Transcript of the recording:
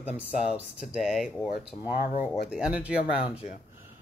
Themselves today or tomorrow or the energy around you.